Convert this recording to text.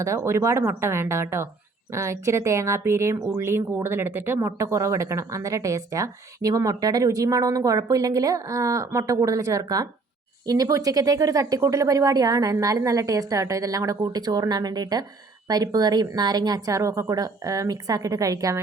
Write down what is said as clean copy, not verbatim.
ഒരുപാട് മുട്ട വേണ്ട കേട്ടോ. ഇച്ചിരി തേങ്ങാപ്പീരയും ഉള്ളിയും കൂടുതലെടുത്തിട്ട് മുട്ട കുറവെടുക്കണം, അന്നേരം ടേസ്റ്റാണ്. ഇനിയിപ്പോൾ മുട്ടയുടെ രുചിയും മണമൊന്നും കുഴപ്പമില്ലെങ്കിൽ മുട്ട കൂടുതൽ ചേർക്കാം. ഇന്നിപ്പോൾ ഉച്ചക്കത്തേക്കൊരു തട്ടിക്കൂട്ടൽ പരിപാടിയാണ്, എന്നാലും നല്ല ടേസ്റ്റാണ് കേട്ടോ. ഇതെല്ലാം കൂടെ കൂട്ടി ചോറുണ്ണാൻ വേണ്ടിയിട്ട് പരിപ്പ് കറിയും നാരങ്ങ അച്ചാറും ഒക്കെ കൂടെ മിക്സാക്കിയിട്ട് കഴിക്കാൻ.